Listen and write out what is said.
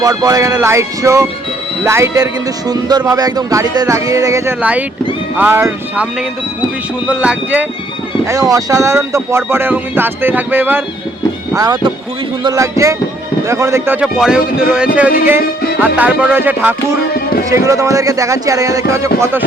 পরপর এখানে light show, লাইটের কিন্তু সুন্দরভাবে একদম গাড়িতে লাগিয়ে রেখেছে লাইট। আর সামনে কিন্তু খুবই সুন্দর লাগছে, একদম অসাধারণ। তো পরপর এরকম কিন্তু আসতেই থাকবে এবার। আর আমার তো খুবই সুন্দর লাগছে। তো এখন দেখতে পাচ্ছ পরেও কিন্তু রয়েছে ওইদিকে, আর তারপর রয়েছে ঠাকুর, সেগুলো তোমাদেরকে দেখাচ্ছি। আর এখানে দেখতে পাচ্ছ কত।